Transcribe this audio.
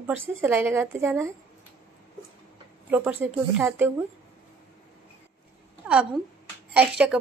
ऊपर से सिलाई लगाते जाना है प्रॉपर शेप में बिठाते हुए। अब हम एक्स्ट्रा।